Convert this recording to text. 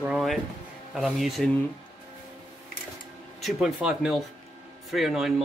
Right, and I'm using 2.5 mil 309